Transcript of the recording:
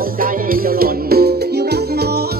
ใจเจ้าหล่นที่รักน้อง